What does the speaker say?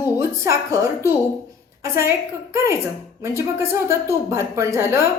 दूध, साखर, तूप असा एक करायचं. म्हणजे मग कसं होतं, तूप भात पण झालं.